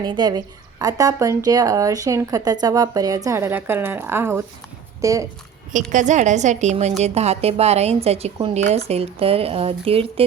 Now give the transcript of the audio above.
द्यावे. आता आपण जे शेणखताचा वापर या झाडाला करणार आहोत ते एका झाडासाठी म्हणजे 10 ते 12 इंचाची कुंडी असेल तर 1.5 ते